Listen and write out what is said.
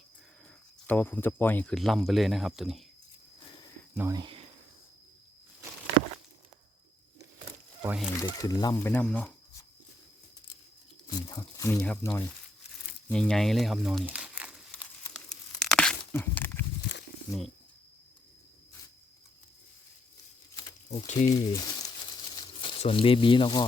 แต่ว่าผมจะปล่อยให้ขึ้นลำไปเลยนะครับ ตัวนี้ หน่อนี้ ปล่อยให้ได้ขึ้นลำไปนำเนาะ นี่ครับ นี่ครับหน่อนี้ ใหญ่ๆ เลยครับหน่อนี้ นี่ โอเค ส่วนเบบีเราก็